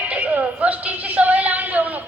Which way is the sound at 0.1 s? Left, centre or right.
Right.